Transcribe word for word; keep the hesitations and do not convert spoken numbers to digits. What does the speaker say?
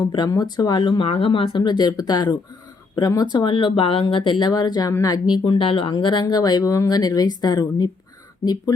బ్రహ్మోత్సవాలు మాఘమాసంలో జరుపుతారు. బ్రహ్మోత్సవాల్లో భాగంగా తెల్లవారుజామున అగ్నిగుండాలు అంగరంగ వైభవంగా నిర్వహిస్తారు. నిప్పుల.